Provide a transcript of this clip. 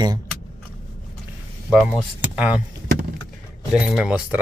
Déjenme mostrar.